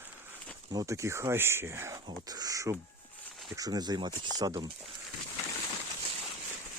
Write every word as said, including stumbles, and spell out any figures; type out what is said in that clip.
Ну, такі хащі, от щоб, якщо не займатися садом.